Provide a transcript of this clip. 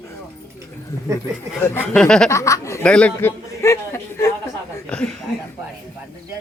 Dialogue.